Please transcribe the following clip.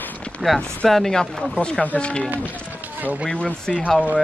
Yeah, standing up cross-country skiing. So we will see how